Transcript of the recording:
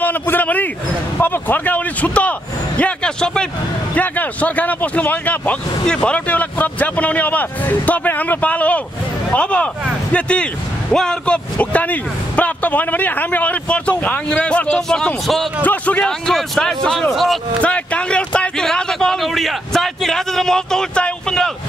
पुगेन भने अब खड्का ओली शुद्ध यहाँका सबै यहाँका सरकारमा बस्नुभएका भरौटेवाला क्रप झ्याप बनाउने अब तपाईँ हाम्रो पालो हो। अब यति उहाँहरूको भुक्तानी प्राप्त भएन भने हामी अगाडि बढ्छौँ, जोसुकै चाहे काङ्ग्रेस, चाहे त्यो राजापाल, चाहे त्यो राजेन्द्र महतो, चाहे उपेन्द्र।